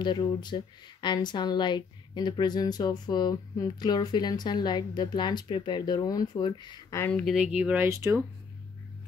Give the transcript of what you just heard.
The roots and sunlight. In the presence of chlorophyll and sunlight, the plants prepare their own food and they give rise to.